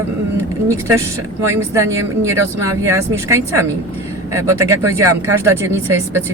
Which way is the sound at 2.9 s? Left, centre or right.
Centre.